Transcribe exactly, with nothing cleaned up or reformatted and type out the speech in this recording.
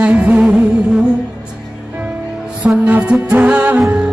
Wereld vanaf de dag.